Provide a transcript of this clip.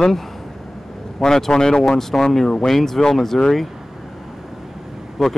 We're in a tornado warning storm near Waynesville, Missouri. Looking